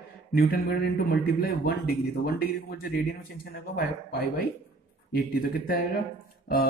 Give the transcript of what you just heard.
Newton metre into multiply 1 degree, तो 1 degree को मुझे रेडियन में चेंज करना होगा पाई बाई 80, तो कितना आएगा?